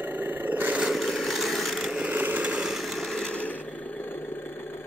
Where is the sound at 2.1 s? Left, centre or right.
Right.